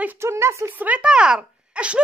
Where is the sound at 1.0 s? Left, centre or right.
Right.